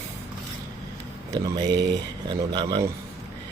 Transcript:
Ito na may ano lamang.